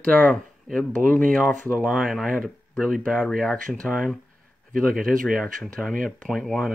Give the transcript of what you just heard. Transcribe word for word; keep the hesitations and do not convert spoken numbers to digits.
Uh, it blew me off the line. I had a really bad reaction time. If you look at his reaction time, he had point one.